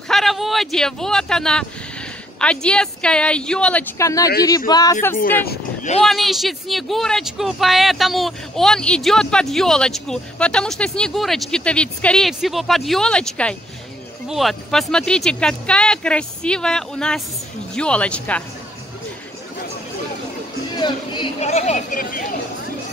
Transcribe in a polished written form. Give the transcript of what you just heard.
Хороводе. Вот она, одесская елочка на Дерибасовской. Он ищет Снегурочку, поэтому он идет под елочку. Потому что Снегурочки-то ведь, скорее всего, под елочкой. Вот, посмотрите, какая красивая у нас елочка.